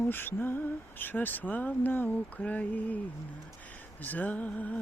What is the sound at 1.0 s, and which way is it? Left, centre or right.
Music, left.